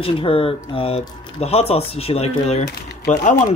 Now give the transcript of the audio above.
Mentioned her the hot sauce she liked earlier, but I wanted